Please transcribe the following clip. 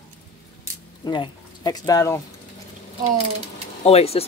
Okay, next battle. Oh. Oh wait, it's this.